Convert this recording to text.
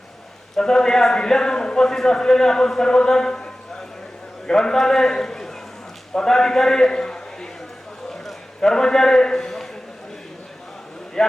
तसंच या जिल्ह्यातून उपस्थित असलेले आपण सर्वजण ग्रंथालय पदाधिकारी, कर्मचारी या.